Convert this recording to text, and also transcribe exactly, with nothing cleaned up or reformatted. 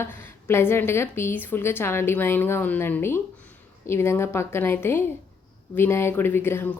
ప్లెజెంట్గా, పీస్ఫుల్గా, చాలా డివైన్గా ఉందండి. ఈ విధంగా పక్కనైతే వినాయకుడి విగ్రహం.